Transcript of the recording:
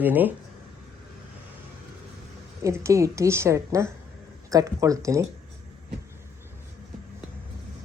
ಇದಕ್ಕೆ ಈ ಟೀ ಶರ್ಟ್ನ ಕಟ್ಕೊಳ್ತೀನಿ.